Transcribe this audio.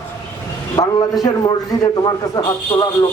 বাংলাদেশের মসজিদে তোমার কাছে হাত তোলার লোক।